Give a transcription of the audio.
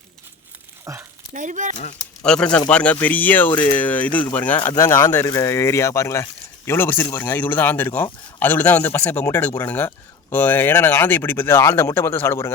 Hello friends, அங்கே பாருங்கள், பெரிய ஒரு இது இருக்குது பாருங்கள். அதுதாங்க ஆந்தை இருக்கிற ஏரியா. பாருங்களேன், எவ்வளோ பெருசு இருக்குது பாருங்கள். இது உள்ள தான் ஆந்தை இருக்கும். அது உள்ள தான் வந்து பசங்க இப்போ முட்டை எடுக்க போகிறானுங்க. ஏன்னா நாங்கள் ஆந்தை பிடிப்பது, ஆந்தை முட்டை மட்டும் சாப்பிட போகிறோங்க.